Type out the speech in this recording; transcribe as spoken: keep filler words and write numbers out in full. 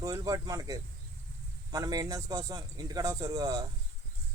రోజుల పాటు మనకి మన మెయింటెనెన్స్ కోసం ఇంటికాడ సరుకు.